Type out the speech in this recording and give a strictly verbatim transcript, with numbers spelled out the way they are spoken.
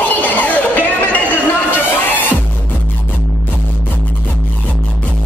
Damn it, this is not Japan!